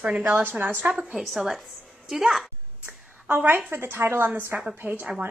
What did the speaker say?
For an embellishment on a scrapbook page, so let's do that. All right, for the title on the scrapbook page, I want